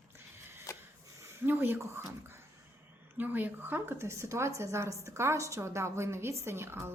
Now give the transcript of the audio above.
В нього є коханка. В нього є коханка, то ситуація зараз така, що да, ви на відстані, але.